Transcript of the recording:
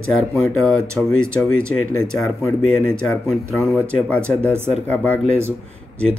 4.26 26 છે, એટલે 4.2 અને 4.3 વચ્ચે પાછા 10 સરખા ભાગ લેશું, જે.